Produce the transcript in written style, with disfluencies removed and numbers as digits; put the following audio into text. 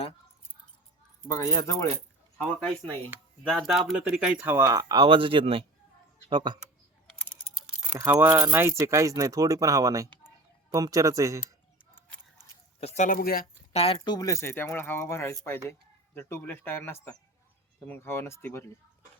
बघा, या जवळ आहे, हवा काहीच नाही. दाबलं तरी काहीच हवा आवाजच येत नाही. हो का? ते हवा नाहीच आहे, काहीच नाही, थोडी पण हवा नाही, पंक्चरच आहे. तर चला बघूया. टायर ट्यूबलेस आहे, त्यामुळे हवा भरायच पाहिजे. जर ट्यूबलेस टायर नसता तर मग हवा नसती भरली.